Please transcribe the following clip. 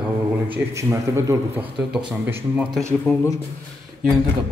Vurğulayım ki, ev 2 mərtəbə 4 otaqdır, 95 min manat təklif olunur. Yerində də.